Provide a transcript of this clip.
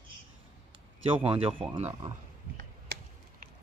焦黄焦黄的啊。